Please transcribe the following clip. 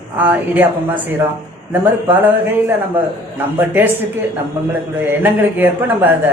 இடியாப்பமாக செய்கிறோம். இந்த மாதிரி பல வகையில் நம்ம டேஸ்ட்டுக்கு நம்மளுடைய எண்ணங்களுக்கு ஏற்ப நம்ம அதை.